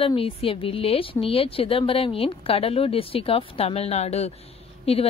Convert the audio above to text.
Is a village near Chidambaram in Cuddalore district of Tamil Nadu. இது.